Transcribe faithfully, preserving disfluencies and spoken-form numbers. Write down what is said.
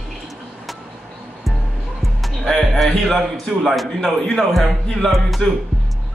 And, and he love you too. Like, you know, you know him. He love you too.